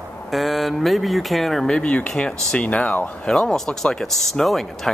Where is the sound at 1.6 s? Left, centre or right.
Left.